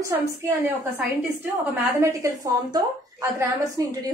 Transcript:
Chomsky అనే ఒక scientist ఒక మ్యాథమెటికల్ ఫామ్ తో ఆ గ్రామర్స్ ని ఇంట్రడ్యూస్.